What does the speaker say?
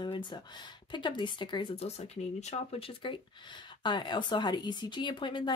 So I picked up these stickers. It's also a Canadian shop, which is great. I also had an ECG appointment that